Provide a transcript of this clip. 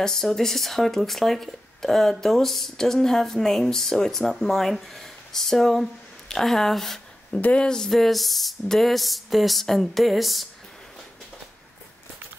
So this is how it looks like. Those doesn't have names, so it's not mine. So I have this, this, this, this, and this.